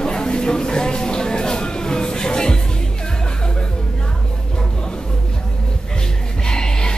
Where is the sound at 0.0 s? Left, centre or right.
Left.